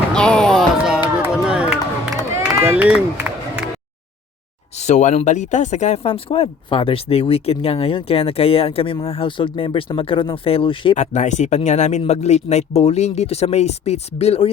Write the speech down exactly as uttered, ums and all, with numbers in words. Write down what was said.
Oh, sabi ko na eh. Galing. So anong balita sa Gaya Fam Squad? Father's Day weekend nga ngayon kaya nagkayaan kami mga household members na magkaroon ng fellowship at naisipan nga namin mag late night bowling dito sa may Splitsville or.